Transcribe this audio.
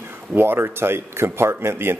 Watertight compartment. The